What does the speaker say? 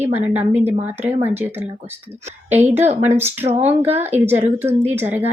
మనం నమ్మింది మాత్రమే మన జీవితంలోకి వస్తుంది. ఎయిదర్ మనం స్ట్రాంగ్గా ఇది జరుగుతుంది, జరగాలి.